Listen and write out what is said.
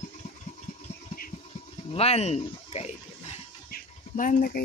बंद कर दे, बंद कर।